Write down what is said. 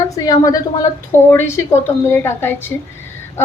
यामध्ये तुम्हाला थोडीशी कोथिंबीर टाकायची.